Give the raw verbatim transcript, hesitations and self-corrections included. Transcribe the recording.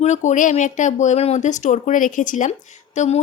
গুঁড়ো করে আমি একটা বয়মের মধ্যে স্টোর করে রেখেছিলাম। তো।